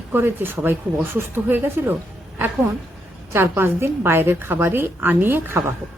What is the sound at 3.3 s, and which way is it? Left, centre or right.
A woman's voice, right.